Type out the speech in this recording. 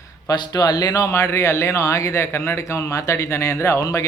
First ಅಲ್ಲೇನೋ ಮಾಡಿರಿ, ಅಲ್ಲೇನೋ ಆಗಿದೆ, ಕನ್ನಡಕ್ಕೆ ಅವ್ನು ಮಾತಾಡಿದ್ದಾನೆ ಅಂದರೆ ಅವನ ಬಗ್ಗೆ.